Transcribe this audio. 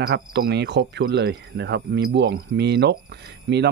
นะครับ ตรงนี้ครบชุดเลยนะครับ มีบ่วง มีนก มีลำ